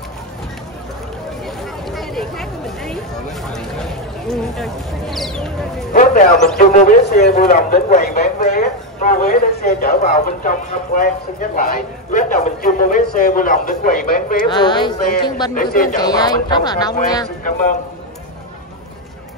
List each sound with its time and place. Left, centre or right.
1.9 s a sound: centre
3.4 s speech: centre
6.7 s a man's voice: left
14.5 s speech: centre
15.5 s a man's voice: left
16.0 s speech: centre
17.5 s a man's voice: left